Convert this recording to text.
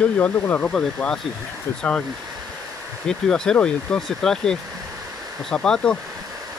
Yo ando con la ropa adecuada, sí, pensaba que esto iba a ser hoy, entonces traje los zapatos.